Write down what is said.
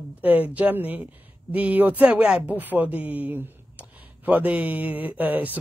Germany, the hotel where I book for the.